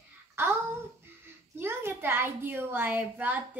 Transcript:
Oh, you'll get the idea why I brought